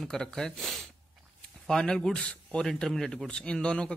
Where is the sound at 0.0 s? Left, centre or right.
Centre.